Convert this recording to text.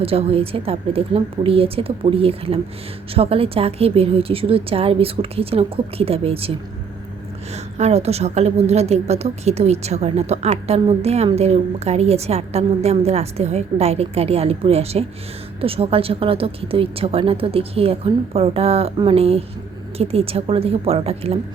খোঁজা হয়েছে। তারপরে দেখলাম পুরি আছে, তো পুড়িয়ে খেলাম। সকালে চা খেয়ে বের হয়েছি, শুধু চা আর বিস্কুট খেয়েছি না, খুব খিদা পেয়েছে। আর অত সকালে বন্ধুরা দেখবা তো খেতেও ইচ্ছা করে না। তো 8টার মধ্যে আমাদের গাড়ি আছে, 8টার মধ্যে আমাদের আসতে হয়, ডাইরেক্ট গাড়ি আলিপুরে আসে। তো সকাল সকাল অত খেতেও ইচ্ছা করে না। তো দেখি এখন পরোটা মানে খেতে ইচ্ছা করলো দেখে পরোটা খেলাম।